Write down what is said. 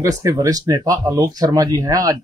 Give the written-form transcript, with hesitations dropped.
कांग्रेस के वरिष्ठ नेता आलोक शर्मा जी हैं। आज।